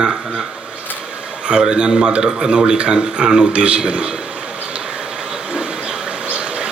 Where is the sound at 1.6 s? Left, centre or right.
Centre.